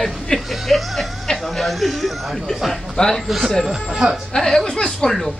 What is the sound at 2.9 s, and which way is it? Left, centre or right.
Speech, centre.